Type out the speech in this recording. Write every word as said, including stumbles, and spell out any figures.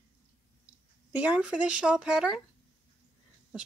The yarn for this shawl pattern was